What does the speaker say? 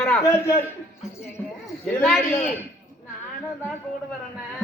சரி சரி. என்னடி? நானும் தான் கூட வரேனே.